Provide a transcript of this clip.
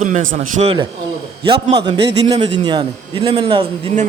Ben sana şöyle. Anladım. Yapmadın, beni dinlemedin yani. Dinlemen lazım, dinleme.